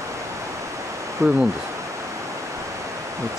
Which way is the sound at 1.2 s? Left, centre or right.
Right.